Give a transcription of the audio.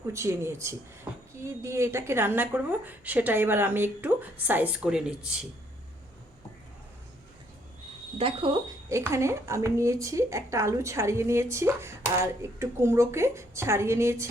কুচিয়ে নিয়েছি। কি দিয়ে এটাকে রান্না করব সেটা এবার আমি একটু সাইজ করে নিচ্ছি। দেখো, এখানে আমি নিয়েছি একটা আলু ছাড়িয়ে নিয়েছি আর একটু কুমড়োকে ছাড়িয়ে নিয়েছি।